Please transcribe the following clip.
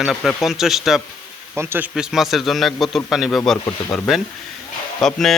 আপনার 50 পিস মাছের জন্য এক বোতল পানি ব্যবহার করতে পারবেন। তো আপনি